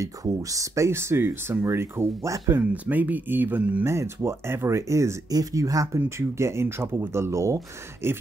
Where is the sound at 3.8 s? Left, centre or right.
Right.